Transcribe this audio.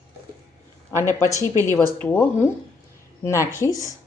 અને પછી પેલી વસ્તુઓ હું નાખીશ.